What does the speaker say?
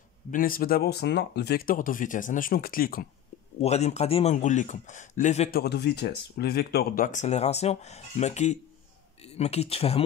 بالنسبة دابا وصلنا لل vecteur de vitesse. أنا شنو قلت لكم وغادي نبقى ديما نقول لكم، les vecteurs de vitesse و les vecteurs d'accélération ما كيتفاهموا.